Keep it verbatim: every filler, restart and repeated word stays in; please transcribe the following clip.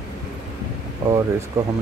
और इसको हम।